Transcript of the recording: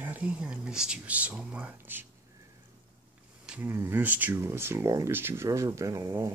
Daddy, I missed you so much. I missed you. It's the longest you've ever been alone.